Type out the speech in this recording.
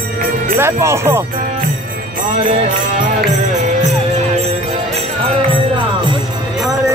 Lepo! Hare Hare, Hare Ram, Hare.